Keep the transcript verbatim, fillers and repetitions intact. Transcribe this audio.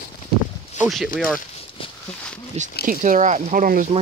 Oh shit, we are. Just keep to the right and hold on to this.